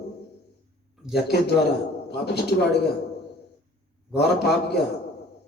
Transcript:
జక్కే ద్వారా పాపిష్టివాడిగా, ఘోర పాపిగా.